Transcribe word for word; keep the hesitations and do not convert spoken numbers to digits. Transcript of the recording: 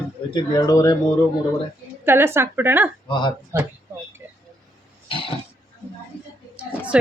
I think ಎರಡೂವರೆ, ಮೂರು, ಮೂರುವರೆ. ಕಲರ್ಸ್ ಹಾಕ್ಬಿಡೋಣ. ಹಾಂ, ಹಾಕಿ ಹಾಕಿ. ಓಕೆ. ಸೊ.